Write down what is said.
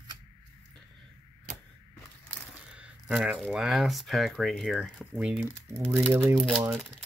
All right, last pack right here. We really want